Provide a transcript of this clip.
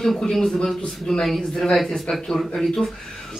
Необходимост да бъдат осведомени. Здравейте, инспектор Алитов.